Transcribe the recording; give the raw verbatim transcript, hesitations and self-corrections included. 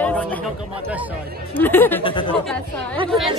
Hold on, you've not got my best side. What best side?